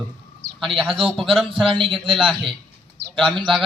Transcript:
आणि हा जो उपक्रम सरांनी घेतलेला आहे ग्रामीण भागात.